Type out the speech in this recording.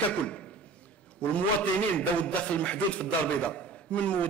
ككل، والمواطنين ذوي الدخل المحدود في الدار البيضاء من.